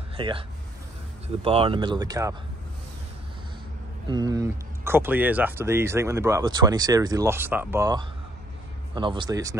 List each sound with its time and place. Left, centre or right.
0.2 s speech: centre
4.1 s speech: centre